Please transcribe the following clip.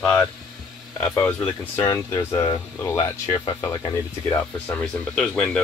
Pod. If I was really concerned, there's a little latch here if I felt like I needed to get out for some reason, but there's windows.